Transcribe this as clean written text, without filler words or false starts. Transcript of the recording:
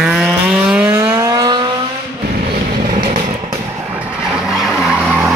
(no speech)